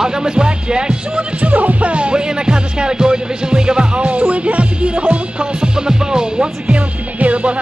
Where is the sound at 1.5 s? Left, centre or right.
Right.